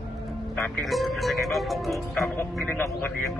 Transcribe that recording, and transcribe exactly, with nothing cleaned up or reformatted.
K'a kɛ réseaux sociaux kan, i b'a fɔ ko karamɔgɔ kelen ka mɔgɔ de ye.